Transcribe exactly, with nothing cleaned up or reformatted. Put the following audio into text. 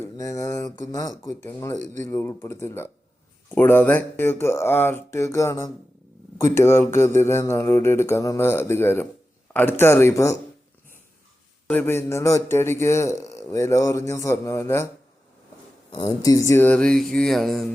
നിലനിൽക്കുന്ന കുറ്റങ്ങൾ ഇതിൽ ഉൾപ്പെടുത്തില്ല. കൂടാതെ ആർ ടി ഒക്കാണ് കുറ്റക്കാർക്കെതിരെ നടപടിയെടുക്കാനുള്ള അധികാരം. അടുത്ത അറിയിപ്പ് അറിയിപ്പ് ഇന്നലെ ഒറ്റയടിക്ക് വില കുറഞ്ഞ സ്വർണ്ണവില തിരിച്ചു കയറിയിരിക്കുകയാണ്.